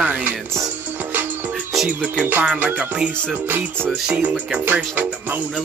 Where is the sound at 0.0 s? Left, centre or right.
Right.